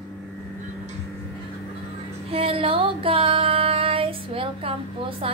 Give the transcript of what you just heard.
Hello guys! Welcome po sa